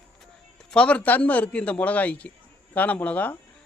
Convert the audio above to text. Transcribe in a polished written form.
Power தன்மை இருக்குது இந்த மிளகாய்க்கு, காண மிளகா.